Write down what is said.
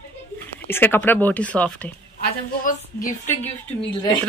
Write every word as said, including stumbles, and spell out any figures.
इसका कपड़ा बहुत ही सॉफ्ट है। आज हमको बस गिफ्ट गिफ्ट मिल रहा है।